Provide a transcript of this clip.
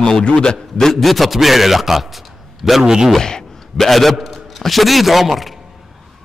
الموجودة دي تطبيع العلاقات، ده الوضوح بأدب شديد. عمر.